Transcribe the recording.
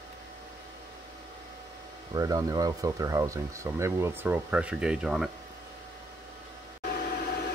Right on the oil filter housing. So maybe we'll throw a pressure gauge on it.